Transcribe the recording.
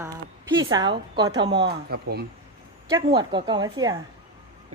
พี่สาวกทม ครับผม จักงวดก่อเก่ามาเสีย